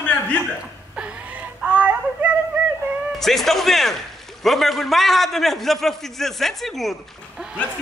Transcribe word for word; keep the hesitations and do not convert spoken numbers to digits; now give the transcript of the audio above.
Minha vida. Ai, eu não quero perder. Vocês estão vendo? Foi o mergulho mais rápido da minha vida, foi eu fiz dezessete segundos. Quantos que